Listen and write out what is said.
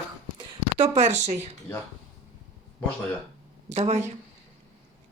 Хто перший? Я. Можна я? Давай.